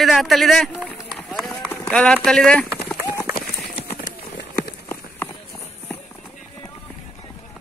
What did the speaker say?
হাততালি দে, চল হাততালি দে।